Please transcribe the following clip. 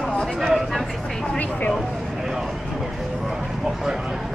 Now they say refill.